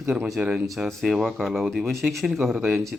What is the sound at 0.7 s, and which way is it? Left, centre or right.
Speech, centre.